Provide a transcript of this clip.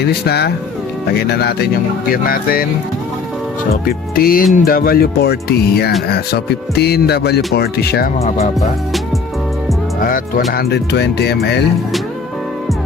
Linis na. Lagay na natin yung gear natin. So 15W40 yan. So 15W40 siya, mga papa. At 120 ml.